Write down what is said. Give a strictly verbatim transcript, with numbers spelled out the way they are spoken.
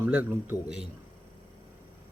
เลือกลุงตู่เอง